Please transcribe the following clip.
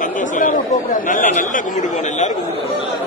சந்தோஷம். நல்லா நல்லா கும்பிட்டு போனோம், எல்லாரும் கும்பிட்டு போனோம்.